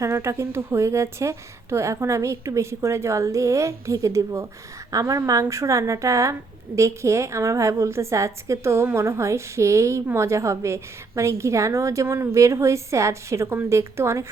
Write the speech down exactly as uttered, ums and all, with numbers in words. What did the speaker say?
কষানোটা কিন্তু হয়ে গেছে। তো এখন আমি একটু বেশি করে জল দিয়ে ঢেকে দিব। আমার মাংস রান্নাটা দেখে আমার ভাই বলতেছে আজকে তো মনে হয় সেই মজা হবে, মানে ঘিরানো যেমন বের হয়েছে আর সেরকম দেখতেও অনেক।